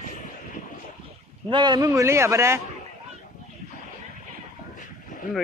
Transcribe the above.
နမုၢ်မုၢ်လံယၤပဒဲ.